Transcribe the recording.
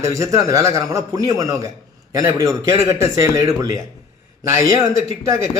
அந்த விஷயத்தில் அந்த வேலைக்காரமெல்லாம் புண்ணியம் பண்ணுவாங்க. ஏன்னா இப்படி ஒரு கேடுகட்ட செயலில் ஈடுபடலையே. நான் ஏன் வந்து டிக்டாக்கை